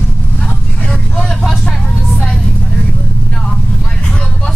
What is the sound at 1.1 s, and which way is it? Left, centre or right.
Vehicle, left.